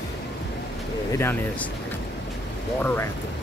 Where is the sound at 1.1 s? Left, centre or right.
Centre.